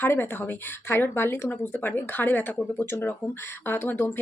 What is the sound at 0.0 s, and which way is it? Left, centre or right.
Speech, left.